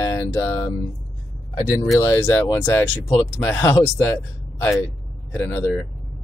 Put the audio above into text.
And I didn't realize that once I actually pulled up to my house that I hit another.